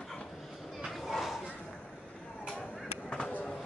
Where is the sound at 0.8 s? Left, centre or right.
Centre.